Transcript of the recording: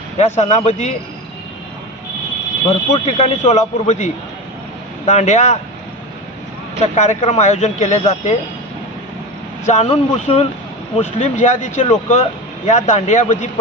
या सणामध्ये भरपूर ठिकाणी सोलापूरमध्ये दांडियाचा कार्यक्रम आयोजन केले जाते. जाणून बुजून मुस्लिम जिहादीचे लोक या दांडियामध्ये.